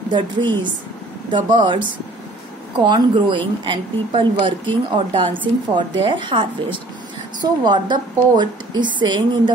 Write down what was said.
The trees, the birds, corn growing and people working or dancing for their harvest. So what the poet is saying in the